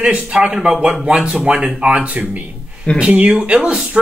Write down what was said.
Finish talking about what one-to-one and onto mean. Can you illustrate?